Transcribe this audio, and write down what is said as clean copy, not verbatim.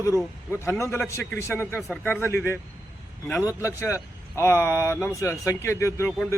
ಇವತ್ತು 11 ಲಕ್ಷ ಕ್ರಿಶ್ಚಿಯನ್ ಅಂತ ಸರ್ಕಾರದಲ್ಲಿದೆ. 40 ಲಕ್ಷ ನಮ್ಮ ಸಂಖ್ಯೆ ಇದೆ ತಿಳ್ಕೊಂಡು.